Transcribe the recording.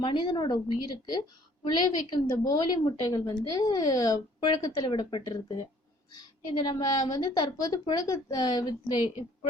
மனிதனோட உயிருக்கு உழ வைக்கும் இந்த போலி முட்டைகள் வந்து புழக்கத்தில் விடப்பட்டிருக்குது. இது நம்ம வந்து தற்போது புழக்கத்தில்.